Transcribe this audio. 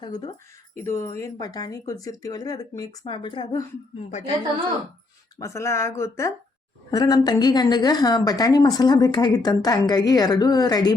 ತೆಗೆದು ಇದು ಏನು ಬಟಾಣಿ ಕುದಿಸಿರ್ತೀವಲ್ರಿ, ಅದಕ್ಕೆ ಮಿಕ್ಸ್ ಮಾಡಿಬಿಟ್ರೆ ಅದು ಬಟಾಣಿ ಮಸಾಲ ಆಗುತ್ತೆ. ಅಂದ್ರೆ ನಮ್ಮ ತಂಗಿ ಗಂಡಗೆ ಬಟಾಣಿ ಮಸಾಲ ಬೇಕಾಗಿತ್ತಂತ, ಹಂಗಾಗಿ ಎರಡು ರೆಡಿ.